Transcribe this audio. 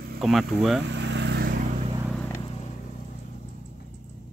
2.